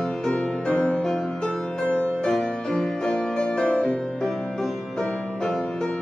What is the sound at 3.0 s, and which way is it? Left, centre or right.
Music, centre.